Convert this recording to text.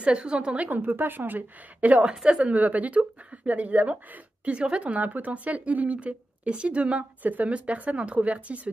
Ça sous-entendrait qu'on ne peut pas changer. Et alors ça ne me va pas du tout, bien évidemment, puisqu'en fait, on a un potentiel illimité. Et si demain, cette fameuse personne introvertie se